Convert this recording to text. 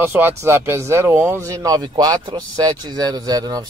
Nosso WhatsApp é 011 94 700.